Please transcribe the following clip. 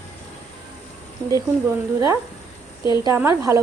দেখুন বন্ধুরা, তেলটা আমার ভালো।